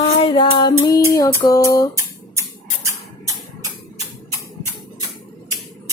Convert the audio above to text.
Miyoko.